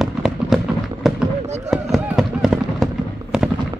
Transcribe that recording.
Look at